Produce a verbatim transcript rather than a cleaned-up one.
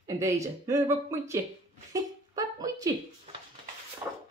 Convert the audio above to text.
En deze, wat moet je? Wat moet je?